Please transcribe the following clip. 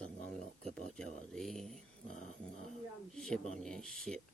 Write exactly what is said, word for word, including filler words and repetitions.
ကံကောင်းရောခွက်ပေါက်ကြပါစေ။ငါးငါးရှစ်ပေါင်းချင်းရှစ်။